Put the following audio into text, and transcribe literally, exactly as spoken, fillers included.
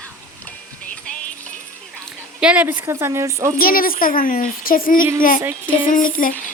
Gene biz kazanıyoruz. otuz. Gene biz kazanıyoruz. Kesinlikle. yirmi sekiz. Kesinlikle.